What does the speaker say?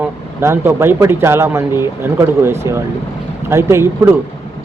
దాంతో భయపడి చాలామంది వెనుకడుగు వేసేవాళ్ళు. అయితే ఇప్పుడు